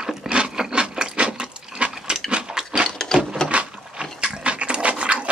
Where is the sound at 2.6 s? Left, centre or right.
Right.